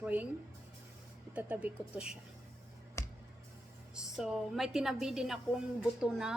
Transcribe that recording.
Ring. Itatabi ko to siya. So, may tinabi din akong buto na.